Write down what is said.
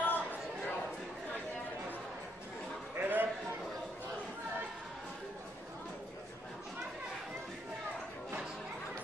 Head up.